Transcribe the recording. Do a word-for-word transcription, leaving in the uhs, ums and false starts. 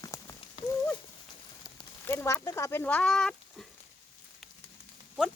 อุ้ย เป็นหวัดนะคะเป็นหวัด ฝน